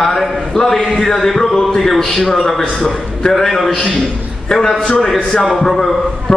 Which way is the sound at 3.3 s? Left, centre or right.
Centre.